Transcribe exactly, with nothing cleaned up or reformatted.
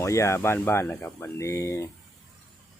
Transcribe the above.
มอยาบ้านๆนะครับ วันนี้